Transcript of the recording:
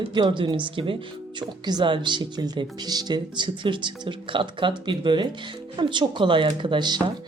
Gördüğünüz gibi çok güzel bir şekilde pişti. Çıtır çıtır kat kat bir börek. Hem çok kolay arkadaşlar.